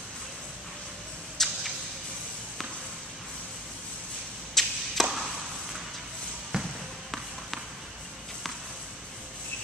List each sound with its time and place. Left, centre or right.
1.4 s a sound: centre
4.6 s arrow: centre
5.0 s chop: centre
6.5 s music: centre